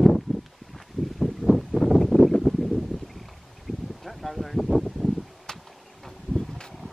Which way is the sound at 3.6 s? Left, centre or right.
Centre.